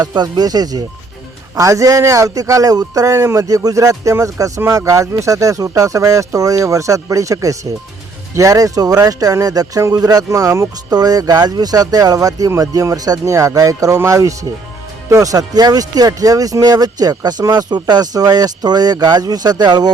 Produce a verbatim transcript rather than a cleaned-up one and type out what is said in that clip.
આસપાસ બેસે છે. આજે અને આવતીકાલે ઉત્તર અને મધ્ય ગુજરાત તેમજ કચ્છમાં ગાજવીજ સાથે છૂટાછવાયા સ્થળોએ વરસાદ પડી શકે છે, જ્યારે સૌરાષ્ટ્ર અને દક્ષિણ ગુજરાતમાં અમુક સ્થળોએ ગાજવીજ સાથે હળવાથી મધ્યમ વરસાદની આગાહી કરવામાં આવી છે. તો સત્યાવીસથી અઠ્યાવીસ મે વચ્ચે કચ્છમાં છૂટાછવાયા સ્થળોએ ગાજવીજ સાથે હળવો.